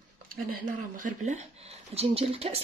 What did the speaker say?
أنا هنا راه مغربله، غادي ندير الكاس.